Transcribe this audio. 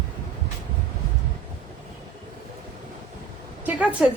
ঠিক আছে।